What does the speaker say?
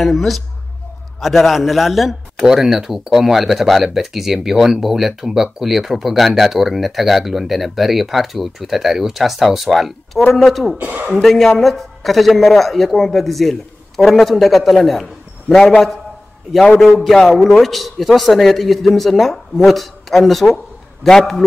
ህዝብ አደራ እንላለን። ጦርነቱ ቆሟል በተባለበት ጊዜም ቢሆን በሁለቱም በኩል የፕሮፓጋንዳ ጦርነት ተጋግሎ እንደነበር የፓርቲዎቹ ተጠሪዎች አስታውሰዋል። ጦርነቱ እንደኛ እምነት ከተጀመረ የቆመበት ጊዜ የለም። ጦርነቱ እንደቀጠለ ነው ያለው። ምናልባት የአውደ ውጊያ ውሎች የተወሰነ የጥይት ድምፅና ሞት ቀንሶ gap ብሎ።